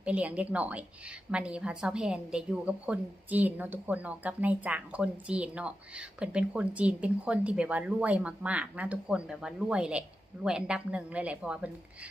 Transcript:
ไปเลี้ยงเด็กน้อย มานี่พัดสาวแพนได้อยู่กับคนจีนเนาะทุกคนเนาะ กับนายจ้างคนจีนเนาะ เพิ่นเป็นคนจีน เป็นคนที่แบบว่ารวยมากๆ นะทุกคน แบบว่ารวยแหละ รวยอันดับหนึ่งเลยแหละ เพราะว่าเพิ่น